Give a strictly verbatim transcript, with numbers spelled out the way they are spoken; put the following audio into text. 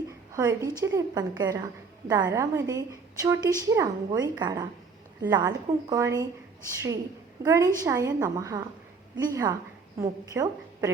हळदीचे लेपन करा. दारामध्ये छोटीशी रांगोळी काढा. लाल कुंकवाने श्री गणेशाय नमहा लिहा. मुख्य.